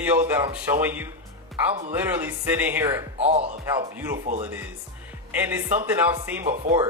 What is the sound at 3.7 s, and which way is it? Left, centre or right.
Speech, centre.